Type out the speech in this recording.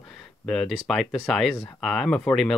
Despite the size. I'm a 40mm.